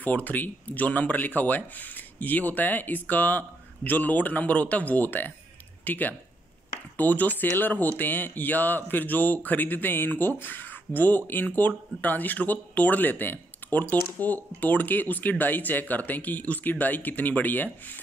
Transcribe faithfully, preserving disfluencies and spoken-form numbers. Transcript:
Four three जो number लिखा हुआ है ये होता है इसका जो लोट नंबर होता है वो होता है, ठीक है। तो जो सेलर होते हैं या फिर जो खरीदते हैं इनको, वो इनको ट्रांजिस्टर को तोड़ लेते हैं और तोड़ को तोड़ के उसकी डाई चेक करते हैं कि उसकी डाई कितनी बड़ी है।